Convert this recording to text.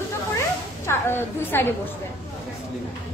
দুটো করে দুই সাইডে বসবে।